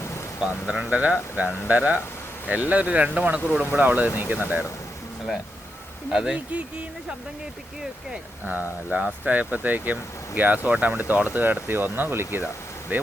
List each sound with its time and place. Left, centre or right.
0.7 s speech: centre
6.1 s speech: centre
6.5 s speech: centre
8.4 s speech: right